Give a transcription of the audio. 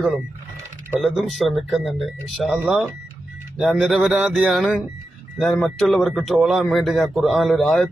പലതും ശ്രമിക്കുന്നുണ്ട്. ഇൻഷാ അല്ലാഹ് ഞാൻ നിരപരാധിയാണ്. ഞാൻ മറ്റുള്ളവർക്ക് ട്രോളാൻ വേണ്ടി ഞാൻ ഖുർആനിൽ ഒരു ആയത്ത്